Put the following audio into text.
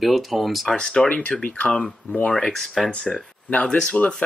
Built homes are starting to become more expensive. Now, this will affect